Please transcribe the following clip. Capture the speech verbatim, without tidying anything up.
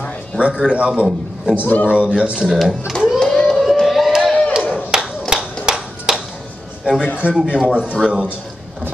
Record album into the world yesterday. And we couldn't be more thrilled.